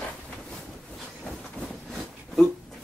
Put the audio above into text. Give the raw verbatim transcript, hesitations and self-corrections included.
Ooh.